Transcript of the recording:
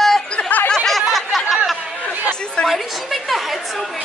Why did she make the head so big?